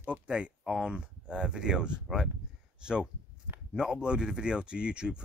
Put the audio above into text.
Update on videos, right? So, not uploaded a video to YouTube for